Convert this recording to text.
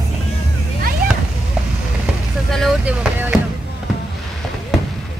Eso es lo último, creo yo.